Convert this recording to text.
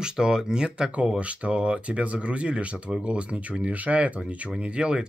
Что нет такого, что тебя загрузили, что твой голос ничего не решает, он ничего не делает.